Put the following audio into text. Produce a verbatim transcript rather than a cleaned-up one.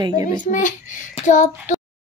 पर इसमें चॉप तो।